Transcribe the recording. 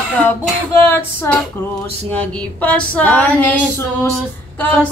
Kabugat sa krus nga gipasan Jesus.